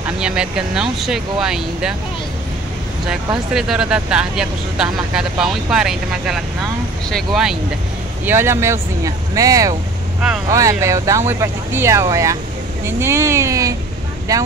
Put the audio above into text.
A minha médica não chegou ainda. Já é quase 3 horas da tarde e a consulta estava marcada para 1h40, mas ela não chegou ainda. E olha a Melzinha. Mel! Olha, Mel, dá um oi pra titia, olha. Neném, dá um